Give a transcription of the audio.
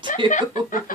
do.